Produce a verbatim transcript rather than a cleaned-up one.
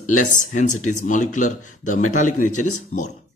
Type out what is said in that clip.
less, hence it is molecular, the metallic nature is more.